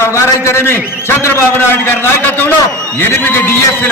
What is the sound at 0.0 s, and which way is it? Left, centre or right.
A man's voice, left.